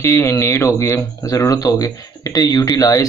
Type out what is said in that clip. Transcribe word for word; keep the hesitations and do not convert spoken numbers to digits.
की नीड होगी, ज़रूरत होगी। It utilize.